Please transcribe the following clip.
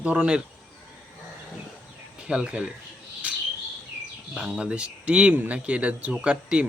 ধরনের খেল খেলে। বাংলাদেশ টিম নাকি এটা জোকার টিম?